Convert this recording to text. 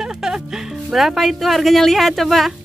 Berapa itu harganya, lihat coba.